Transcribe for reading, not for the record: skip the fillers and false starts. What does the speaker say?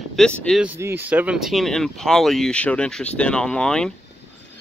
This is the 17 Impala you showed interest in online.